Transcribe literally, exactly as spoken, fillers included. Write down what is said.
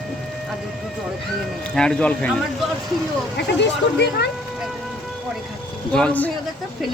আগে একটু জল খেয়ে নে। হ্যাঁ, আর জল খাই। আমার জল ছিল। একটা বিস্কুট দিয়ে খান। পরে খাচ্ছি। জল। গরম হয়ে গেছে, ফেলে।